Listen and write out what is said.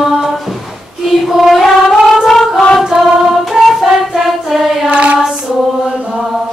Kipólyába takarta, befektette jászolba.